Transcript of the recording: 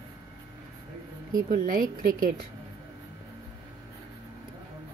People like cricket.